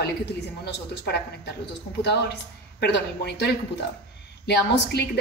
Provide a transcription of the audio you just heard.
Que utilicemos nosotros para conectar los dos computadores, perdón, el monitor y el computador. Le damos clic.